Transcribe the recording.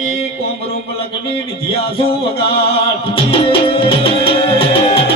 કોમરૂ મલકની વિદ્યા શું વગાડ.